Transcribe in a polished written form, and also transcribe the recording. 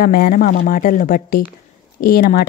మేనమామ మాటలను బట్టి ఈయన మాట.